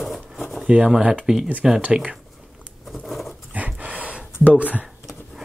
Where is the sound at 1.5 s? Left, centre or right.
Right.